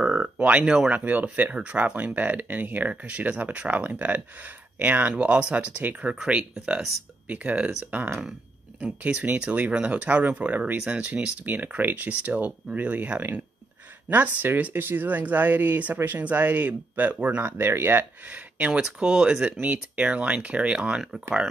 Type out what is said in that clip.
Well, I know we're not going to be able to fit her traveling bed in here because she does have a traveling bed. And we'll also have to take her crate with us because in case we need to leave her in the hotel room for whatever reason, she needs to be in a crate. She's still really having not serious issues with anxiety, separation anxiety, but we're not there yet. And what's cool is it meets airline carry-on requirements.